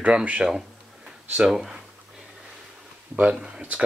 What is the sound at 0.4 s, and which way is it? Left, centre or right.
Speech, centre.